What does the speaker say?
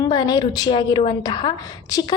ತುಂಬಾ ರುಚಿಯಾಗಿರುವಂತಹ ಚಿಕನ್.